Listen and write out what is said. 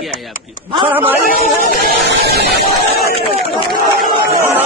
क्या है आपकी? सर हमारी।